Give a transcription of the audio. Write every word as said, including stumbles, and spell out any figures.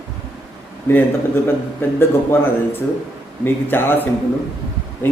మీరు ఎంత పెద్ద పెద్ద పెద్ద గొప్ప నాకు తెలుసు, మీకు చాలా సింపుల్.